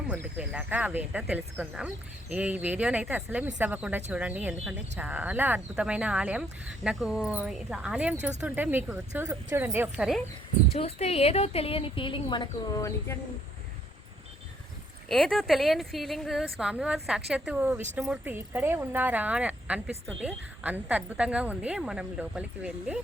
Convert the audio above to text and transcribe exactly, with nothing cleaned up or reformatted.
ముందుకు వెళ్ళాక అవేంటో తెలుసుకుందాం. ఈ వీడియోనైతే అసలే మిస్ అవ్వకుండా చూడండి, ఎందుకంటే చాలా అద్భుతమైన ఆలయం. నాకు ఇట్లా ఆలయం చూస్తుంటే మీకు చూ చూడండి ఒకసారి చూస్తే ఏదో తెలియని ఫీలింగ్ మనకు, నిజం ఏదో తెలియని ఫీలింగ్, స్వామివారు సాక్షాత్తు విష్ణుమూర్తి ఇక్కడే ఉన్నారా అని అనిపిస్తుంది. అంత అద్భుతంగా ఉంది. మనం లోపలికి వెళ్ళి.